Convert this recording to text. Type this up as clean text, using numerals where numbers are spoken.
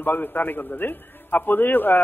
முன்பாக விசாரணைக்கு வந்தது. அப்போது